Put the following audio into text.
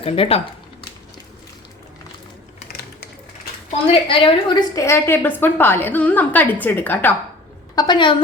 കേട്ടോ. ഒരു table spoon പാല്. ഇതൊന്ന് നമുക്ക് അടിച്ചെടുക്കാം കേട്ടോ. അപ്പം ഞാനൊന്ന്